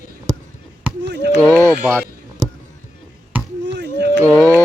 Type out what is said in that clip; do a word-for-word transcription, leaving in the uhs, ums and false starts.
O but O.